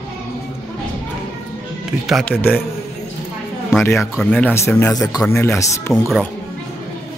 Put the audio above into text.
Pictate de Maria Cornelia, semnează cornelias.ro.